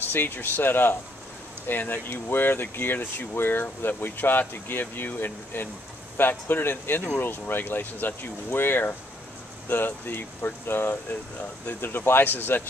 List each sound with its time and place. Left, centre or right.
0.0 s speech: left